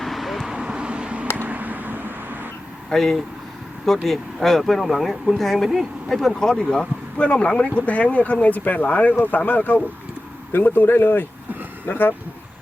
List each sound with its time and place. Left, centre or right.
0.0 s vehicle: centre
0.5 s vehicle: centre
1.4 s a sound: right
2.9 s speech: centre
6.5 s speech: centre; by 12.1 s left